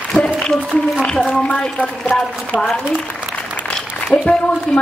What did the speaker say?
Certi costumi non saremmo mai stati in grado di farli. E per ultima